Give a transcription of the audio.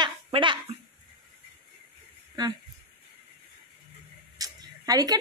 വിടാ. ആ, അഴിക്കട്ടെ.